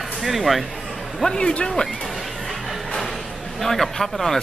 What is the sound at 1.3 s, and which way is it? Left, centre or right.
Speech, left.